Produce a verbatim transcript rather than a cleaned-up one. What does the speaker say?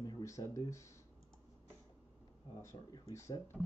Let me reset this. Uh, sorry, reset.